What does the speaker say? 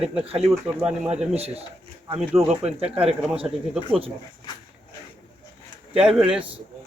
गाडीतनं खाली उतरलो आणि माझ्या मिसेस, आम्ही दोघं पण त्या कार्यक्रमासाठी तिथं पोचलो. त्यावेळेस.